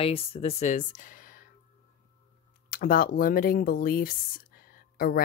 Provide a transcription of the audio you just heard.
This is about limiting beliefs around.